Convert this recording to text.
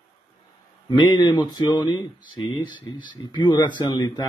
Meno emozioni, sì, più razionalità.